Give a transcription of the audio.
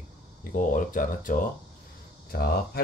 이거 어렵지 않았죠? 자,